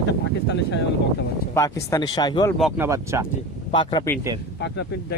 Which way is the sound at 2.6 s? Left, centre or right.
Centre.